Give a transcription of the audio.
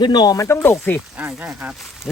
คือหน่อมันต้องดกสิ ใช่ครับ